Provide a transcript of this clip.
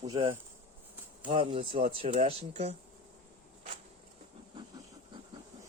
Уже гарно зацвіла черешенька.